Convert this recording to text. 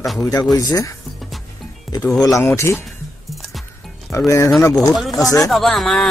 এটা সুবিধা কৰিছে। এইটো হ'ল আঙুঠি আৰু এনেধৰণৰ বহুত আছে। পাব আমাৰ।